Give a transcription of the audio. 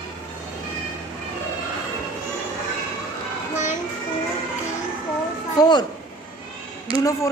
1, 2, 3, 4, 5. 4. Do no 4.